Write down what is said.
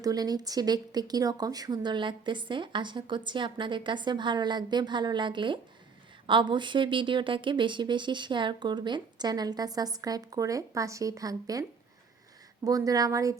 তুলে নিচ্ছি, দেখতে কীরকম সুন্দর লাগতেছে। আশা করছি আপনাদের কাছে ভালো লাগবে। ভালো লাগলে অবশ্যই ভিডিওটাকে বেশি বেশি শেয়ার করবেন, চ্যানেলটা সাবস্ক্রাইব করে পাশেই থাকবেন। বন্ধুরা, আমার এই